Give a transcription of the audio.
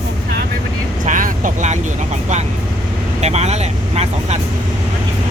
ช้าไหมวันนี้ ช้าตกรางอยู่หนองขอนกว้าง แต่มาแล้วแหละ มาสองคัน